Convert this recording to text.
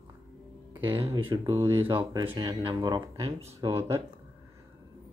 Okay, we should do this operation a number of times so that.